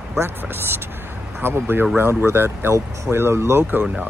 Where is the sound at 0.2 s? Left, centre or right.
Right.